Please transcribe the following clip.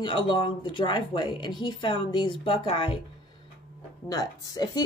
Along the driveway, and he found these buckeye nuts.